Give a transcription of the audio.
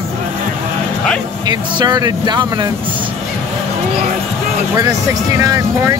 Inserted dominance with a 69.